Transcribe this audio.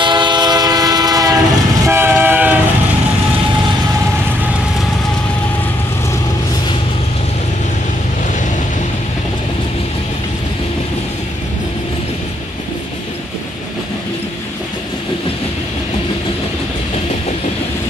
(no speech)